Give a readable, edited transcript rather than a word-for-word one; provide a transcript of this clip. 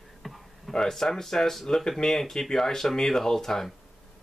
Alright, Simon says, look at me and keep your eyes on me the whole time.